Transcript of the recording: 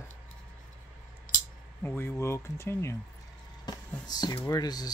We will continue. Let's see, where does this